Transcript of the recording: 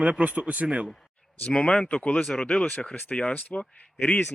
Мене просто осінило. З моменту, коли зародилося християнство, різні